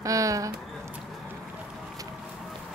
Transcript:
응.